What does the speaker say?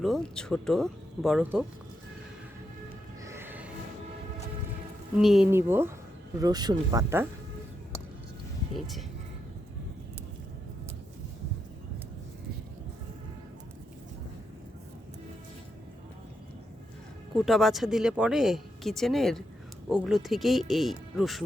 ছোট বড় হোক। নিয়ে নিব রসুন পাতা, এই যে কুটা বাছা দিলে পরে কিচেনের ওগুলো থেকেই এই রসুন।